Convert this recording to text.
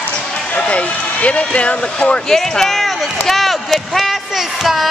Okay, get it down the court this Get it time. Down. Let's go. Good passes, son.